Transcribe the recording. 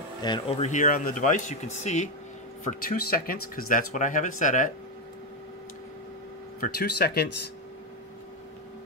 And over here on the device, you can see for 2 seconds, because that's what I have it set at, for 2 seconds,